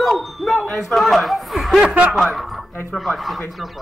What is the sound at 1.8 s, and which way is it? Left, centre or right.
Speech, right.